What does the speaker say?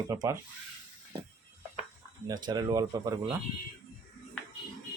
Wallpaper, natural ওয়ালপেপারগুলো।